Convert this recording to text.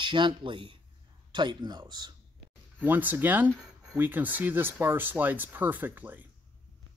Gently tighten those. Once again, we can see this bar slides perfectly.